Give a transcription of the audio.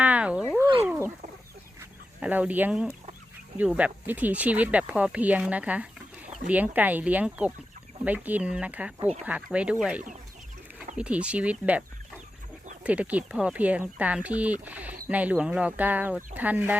โอ้ เราเลี้ยง อยู่แบบวิถีชีวิตแบบพอเพียงนะคะ เลี้ยงไก่เลี้ยงกบไว้กินนะคะ ปลูกผักไว้ด้วย วิถีชีวิตแบบ เศรษฐกิจพอเพียงตามที่ ในหลวงร.9ท่านได้